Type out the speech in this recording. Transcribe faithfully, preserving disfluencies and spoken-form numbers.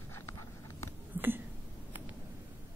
Okay.